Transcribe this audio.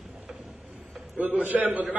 וואס ברוך השם האט געמאכט.